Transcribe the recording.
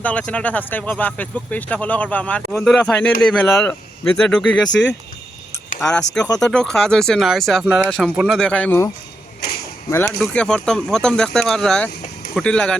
তাহলে চ্যানেলটা সাবস্ক্রাইব করবা, ফেসবুক পেজটা ফলো করবা আমার। বন্ধুরা, ফাইনালি মেলার ভিতরে ঢুকি গেছি। আর আজকে কতটুকু কাজ হয়েছে না হয়েছে আপনারা সম্পূর্ণ দেখাইমু। মেলার ঢুকে প্রথম প্রথম দেখতে পারায় খুঁটি লাগানি।